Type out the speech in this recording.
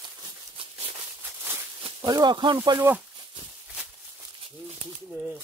빨리 와, 카누 빨리 와. 조심해.